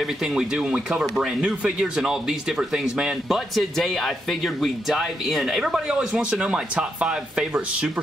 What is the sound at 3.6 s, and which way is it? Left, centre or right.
Speech, centre.